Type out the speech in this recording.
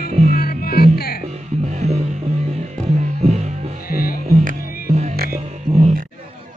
मारबा के।